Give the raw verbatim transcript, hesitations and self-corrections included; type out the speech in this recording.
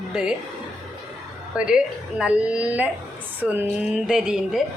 ഇത് ഒരു നല്ല സുന്ദരീന്റെ.